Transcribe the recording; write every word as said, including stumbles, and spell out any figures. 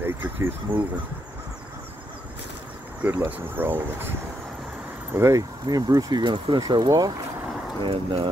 Nature keeps moving. Good lesson for all of us. Well, hey, me and Brucey are gonna finish our walk, and uh,